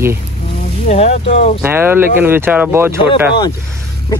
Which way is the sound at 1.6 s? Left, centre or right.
Centre.